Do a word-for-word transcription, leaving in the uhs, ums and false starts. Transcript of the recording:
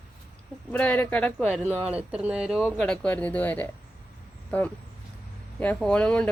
ഇവിടെ വരെ കിടക്കുമായിരുന്നു ആൾ, ഇത്ര നേരവും കിടക്കുമായിരുന്നു ഇതുവരെ. അപ്പം ഞാൻ ഫോണും കൊണ്ട്.